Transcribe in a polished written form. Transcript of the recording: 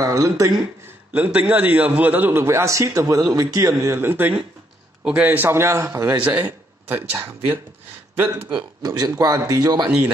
Lưỡng tính. Lưỡng tính là gì? Vừa tác dụng được với axit và vừa tác dụng với kiềm thì là lưỡng tính. Ok, xong nhá. Phản ứng này dễ. Thầy chả viết. Viết biểu diễn qua tí cho các bạn nhìn này.